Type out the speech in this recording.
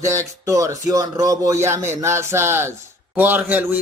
De extorsión, robo y amenazas. Jorge Luis.